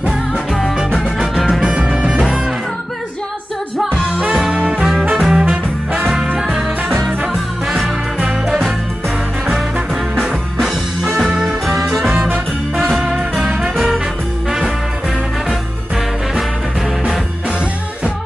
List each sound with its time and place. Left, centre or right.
1.5 s music: right
4.6 s music: centre
5.4 s swing music: right
6.3 s music: centre
7.6 s music: centre
11.1 s music: centre